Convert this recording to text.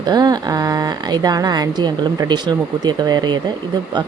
ഇതാണ് ആൻറ്റി അങ്കിളും traditional മുക്കുത്തിയൊക്കെ wear ചെയ്ത്. ഇത്.